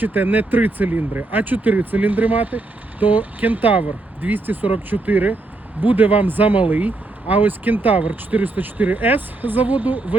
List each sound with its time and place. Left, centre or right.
0.0 s speech: right